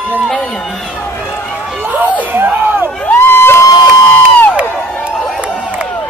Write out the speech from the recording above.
Your man.